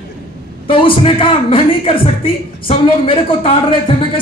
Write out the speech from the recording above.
तो उसने कहा मैं नहीं कर सकती, सब लोग मेरे को ताड़ रहे थे, मैं।